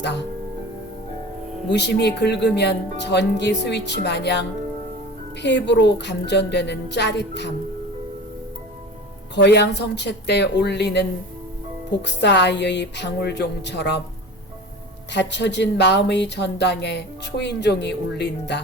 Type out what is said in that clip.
무심히 긁으면 전기 스위치 마냥 폐부로 감전되는 짜릿함. 거양성체 때 울리는 복사아이의 방울종처럼 닫혀진 마음의 전당에 초인종이 울린다.